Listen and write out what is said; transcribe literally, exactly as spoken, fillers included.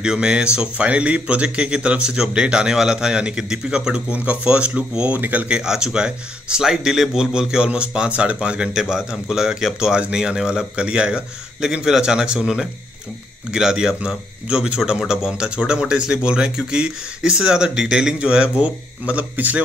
Video में। So finally project के की तरफ से जो अपडेट आने वाला था, यानी कि दीपिका पादुकोण का फर्स्ट लुक, वो निकल के आ चुका है। स्लाइट डिले बोल बोल के ऑलमोस्ट पाँच साढ़े पाँच घंटे बाद हमको लगा कि अब तो आज नहीं आने वाला, अब कल ही आएगा, लेकिन फिर अचानक से उन्होंने गिरा दिया अपना जो भी छोटा मोटा बॉम्ब था। छोटा मोटा इसलिए बोल रहे हैं क्योंकि इससे ज़्यादा डिटेलिंग जो है वो मतलब पिछले।